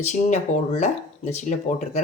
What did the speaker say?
சின்ன ஹோலுள்ள இந்த சில்லை போட்டிருக்கிறேன்.